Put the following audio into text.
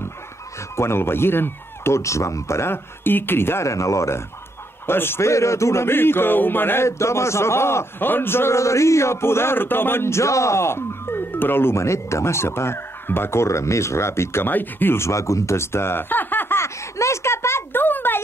Quan el veieren, tots van parar i cridaren alhora. Espera't una mica, homenet de massapà! Ens agradaria poder-te menjar! Però l'homenet de massapà va córrer més ràpid que mai i els va contestar. M'he escapat d'un.